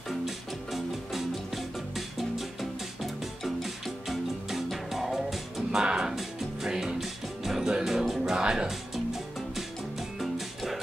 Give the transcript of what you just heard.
All my friends know the low rider.